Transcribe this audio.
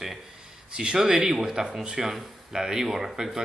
Si yo derivo esta función, la derivo respecto al